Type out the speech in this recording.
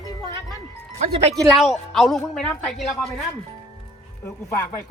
มีผู้ฮักมัน มันจะไปกินเหล้า เอาลูกมึงไปนำ ไปกินเหล้าก็ไปนำ เออ กูฝากไว้